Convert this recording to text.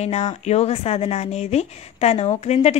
యోగ సాధన అనేది తను క్రిందటి.